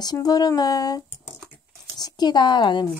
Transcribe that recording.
심부름을 시키다 라는.